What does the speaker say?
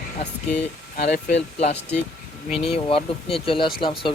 আজকে RFL plastic mini wardrobe নিয়ে চলে আসলাম। সো।